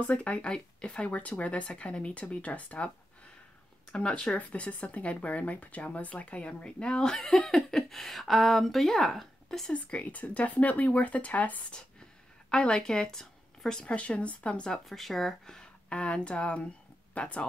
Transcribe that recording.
Like if I were to wear this, I kind of need to be dressed up. I'm not sure if this is something I'd wear in my pajamas like I am right now. But yeah, this is great. Definitely worth a test. I like it. First impressions, thumbs up for sure. And that's all.